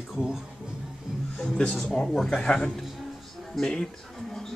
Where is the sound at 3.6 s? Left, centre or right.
Centre.